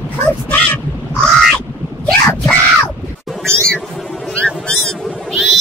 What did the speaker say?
Post that on YouTube!